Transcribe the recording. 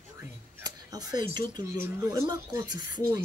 Afẹ́ ìjọ torí Ọlọ́run, ẹ má cut phone.